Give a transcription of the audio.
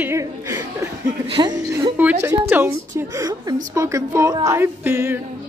Which I don't. I'm spoken for, I fear.